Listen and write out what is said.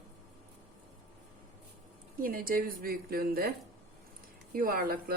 Yine ceviz büyüklüğünde yuvarlaklar.